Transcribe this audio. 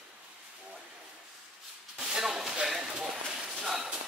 終わります。手のも使えないんだもう。